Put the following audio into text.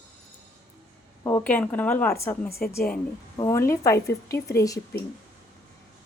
Okay అనుకున్న వాళ్ళు WhatsApp message చేయండి. Only 550, free shipping.